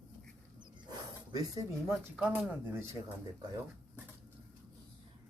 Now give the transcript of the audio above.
메셈이 이만치 까놨는데 왜 제가 안 될까요?